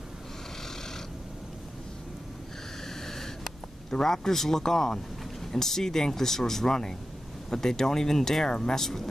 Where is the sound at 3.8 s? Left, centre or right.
Centre.